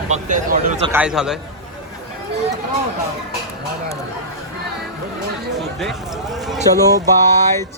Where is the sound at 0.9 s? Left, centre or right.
Centre.